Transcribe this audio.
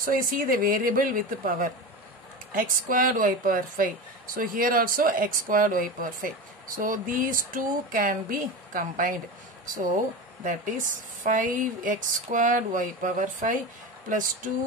So you see the variable with the power x squared y power 5. So here also x squared y power 5. So these two can be combined. So that is 5x squared y power 5 plus 2.